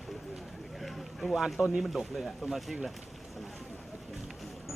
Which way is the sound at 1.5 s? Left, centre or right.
Centre.